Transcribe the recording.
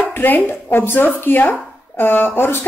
Trend observe किया और उसका।